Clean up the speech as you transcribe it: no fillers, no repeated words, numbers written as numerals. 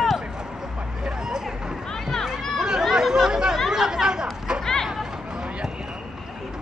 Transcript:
¡Cúbrela que salga!